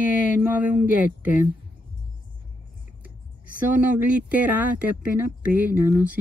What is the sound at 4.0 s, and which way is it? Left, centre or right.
Speech, centre.